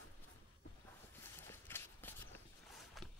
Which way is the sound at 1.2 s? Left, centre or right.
Centre.